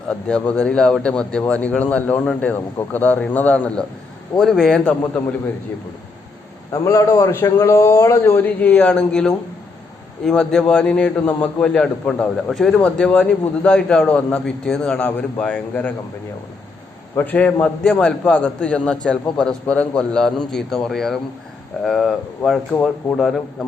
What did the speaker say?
അധ്യാപകരിലാവട്ടെ മദ്യപാനികൾ നല്ലോണം ഉണ്ട്, നമുക്കൊക്കെ അത് അറിയണതാണല്ലോ. ഓല് വേഗം തമ്മിൽ തമ്മിൽ പരിചയപ്പെടും. നമ്മളവിടെ വർഷങ്ങളോളം ജോലി ചെയ്യുകയാണെങ്കിലും ഈ മദ്യപാനിനായിട്ട് നമുക്ക് വലിയ അടുപ്പമുണ്ടാവില്ല. പക്ഷേ ഒരു മദ്യപാനി പുതുതായിട്ട് അവിടെ വന്നാൽ പിറ്റേന്ന് കാണാൻ അവർ ഭയങ്കര കമ്പനിയാവണം. പക്ഷേ മദ്യം അല്പം അകത്ത് ചെന്നാൽ ചിലപ്പോൾ പരസ്പരം കൊല്ലാനും ചീത്ത പറയാനും വഴക്ക് കൂടാനും.